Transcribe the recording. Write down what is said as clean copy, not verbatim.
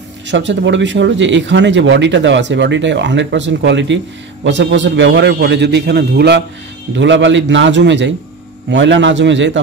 সবচেয়ে বড় বিষয় হলো যে এখানে যে বডিটা দেওয়া আছে, বডিটা 100% কোয়ালিটি। বছর বছর ব্যবহারের পরে যদি এখানে ধুলাবালি না জমে যায়, ময়লা না জমে যায়, তাহলে।